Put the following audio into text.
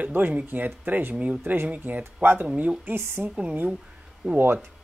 2500, 3000, 3500, 4000 e 5000 watt.